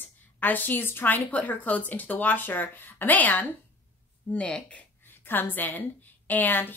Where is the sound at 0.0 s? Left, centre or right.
Left.